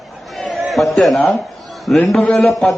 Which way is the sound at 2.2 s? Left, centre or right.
Left.